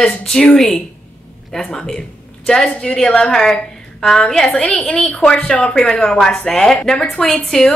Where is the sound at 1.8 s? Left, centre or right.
Centre.